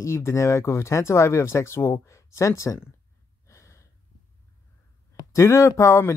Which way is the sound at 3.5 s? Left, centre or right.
Left.